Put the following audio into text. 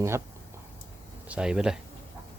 ครับ ใส่ไปเลย